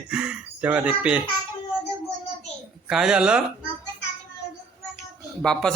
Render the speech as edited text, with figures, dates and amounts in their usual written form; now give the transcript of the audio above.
तेव्हा ते काय झालं? बाप्पा.